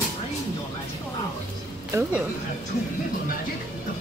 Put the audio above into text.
Ooh.